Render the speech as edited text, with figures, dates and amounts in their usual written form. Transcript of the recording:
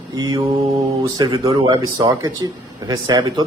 E o servidor WebSocket recebe toda